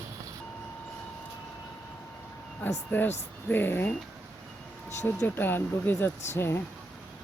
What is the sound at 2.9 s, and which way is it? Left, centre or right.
Speech, left.